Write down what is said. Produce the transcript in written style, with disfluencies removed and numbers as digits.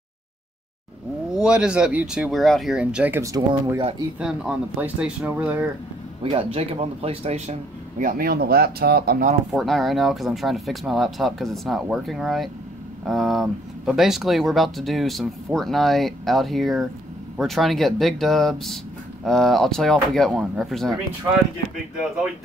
What is up, YouTube? We're out here in Jacob's dorm. We got Ethan on the PlayStation over there. We got Jacob on the PlayStation. We got me on the laptop. I'm not on Fortnite right now because I'm trying to fix my laptop because it's not working right. But basically, we're about to do some Fortnite out here. We're trying to get big dubs. I'll tell y'all if we get one. Represent. We mean trying to get big dubs. All we